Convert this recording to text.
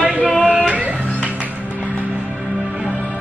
Mein Gott.